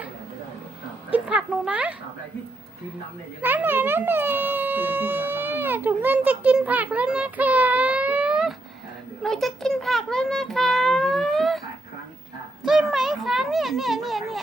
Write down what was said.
กินผักหนูนะ นั่นแน่นั่นแน่ ถุงเงินจะกินผักแล้วนะคะ หนูจะกินผักแล้วนะคะ ใช่ไหมคะเนี่ยเนี่ยเนี่ยเนี่ย